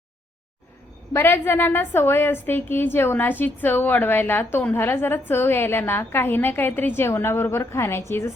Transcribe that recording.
बऱ्याच जणांना सवय असते की जेवणाची चव वाढवायला, तोंडाला जरा चव यायला ना काही ना काहीतरी जेवणाबरोबर खाण्याची. जसं